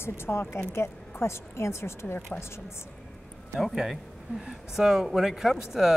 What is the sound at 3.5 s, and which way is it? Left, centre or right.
A man's voice, centre.